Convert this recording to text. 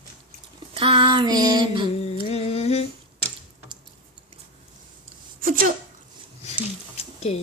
카레맛. 후추. 오케이.